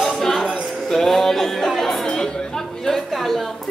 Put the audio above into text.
Salut. Le talent.